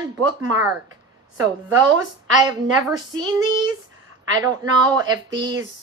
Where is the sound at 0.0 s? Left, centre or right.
Centre.